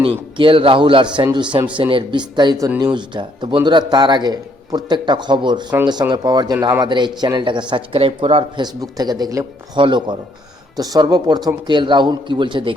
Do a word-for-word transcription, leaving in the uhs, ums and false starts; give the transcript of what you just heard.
কে এল রাহুল আর সঞ্জু স্যামসনের বিস্তারিত নিউজটা। তো বন্ধুরা, তার আগে প্রত্যেকটা খবর সঙ্গে সঙ্গে পাওয়ার জন্য আমাদের এই চ্যানেলটাকে সাবস্ক্রাইব করো আর ফেসবুক থেকে দেখলে ফলো করো। তো সর্বপ্রথম কে এল রাহুল কি বলছে দেখি।